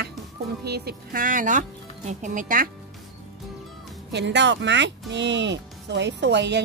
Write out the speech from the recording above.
พุ่มที่15เนาะนี่เห็นไหมจ๊ะ เห็นดอกไหมนี่สวยๆอย่าง